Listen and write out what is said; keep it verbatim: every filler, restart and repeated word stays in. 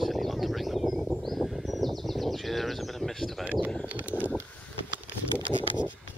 Silly not to bring them. Unfortunately, there is a bit of mist about.